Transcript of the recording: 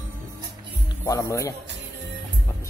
Quá là mới nha.